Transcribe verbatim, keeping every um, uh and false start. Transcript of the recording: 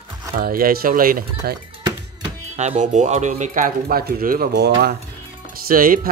À, dây sáu ly này. Đấy. Hai bộ bộ Audio Mecha cũng ba triệu rưỡi và bộ xê ích.